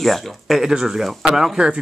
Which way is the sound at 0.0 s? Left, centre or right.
Centre.